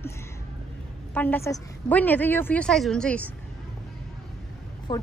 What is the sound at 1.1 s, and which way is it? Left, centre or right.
A woman's voice, centre.